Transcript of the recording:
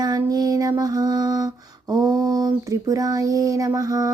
నమః. ఓం త్రిపురాయే నమః.